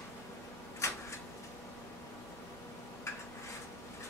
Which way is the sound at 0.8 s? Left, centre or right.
Left.